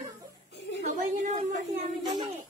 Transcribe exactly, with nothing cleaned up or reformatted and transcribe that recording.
Habol niyo naman mga si Yami, dali.